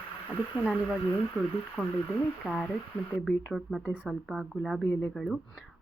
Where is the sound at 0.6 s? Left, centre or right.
Centre.